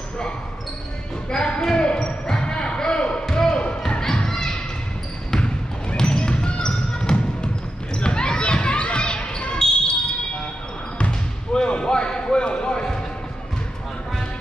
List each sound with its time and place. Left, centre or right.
1.3 s basketball bounce: centre
4.0 s thump: centre
5.3 s basketball bounce: left
11.1 s basketball bounce: left